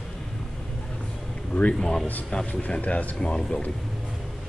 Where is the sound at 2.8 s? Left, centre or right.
Left.